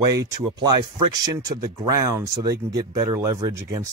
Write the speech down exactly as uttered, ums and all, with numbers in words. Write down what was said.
Way to apply friction to the ground so they can get better leverage against.